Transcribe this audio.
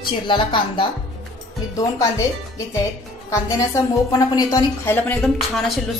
चिरलेला कांदा, मी 2 कांदे घेतले आहेत. कांद्याने असा मऊपणा पण येतो आणि खायला पण एकदम छान असे.